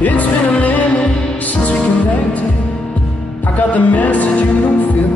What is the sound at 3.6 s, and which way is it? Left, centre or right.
Music, left.